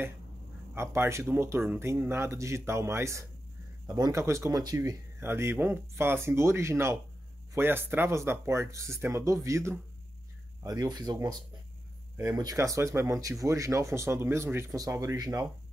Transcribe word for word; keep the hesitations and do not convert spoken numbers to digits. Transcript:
A parte do motor, não tem nada digital mais, tá bom? A única coisa que eu mantive ali, vamos falar assim, do original, foi as travas da porta, o sistema do vidro. Ali eu fiz algumas é, modificações, mas mantive o original, funciona do mesmo jeito que funcionava o original.